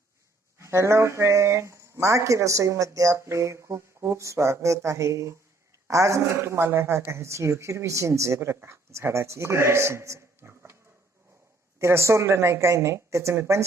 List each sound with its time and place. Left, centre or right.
0.6 s speech: right
11.8 s speech: right